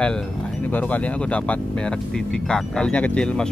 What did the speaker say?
Nah, ini baru kali ini aku dapat merek Titicaca. L-nya kecil, Mas.